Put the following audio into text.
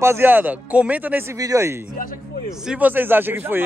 Rapaziada, comenta nesse vídeo aí. Se acha que foi eu. Se vocês acham que foi